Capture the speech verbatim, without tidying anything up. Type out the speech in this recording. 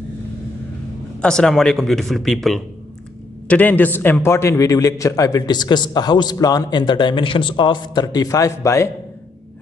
Assalamu alaikum beautiful people. Today in this important video lecture I will discuss a house plan in the dimensions of thirty-five by